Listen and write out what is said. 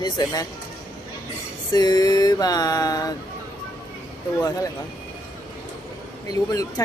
นี่สวยไหม ซื้อมา ตัวเท่าไหร่วะ ไม่รู้มัน